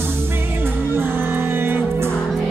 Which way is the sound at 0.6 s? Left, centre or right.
Right.